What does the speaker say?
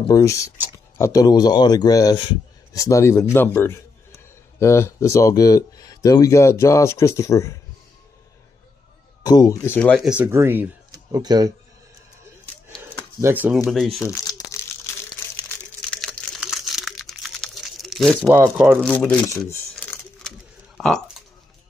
Burst. I thought it was an autograph. It's not even numbered. That's all good. Then we got Josh Christopher. Cool. It's a green. Okay. Next illumination. Next wild card illuminations.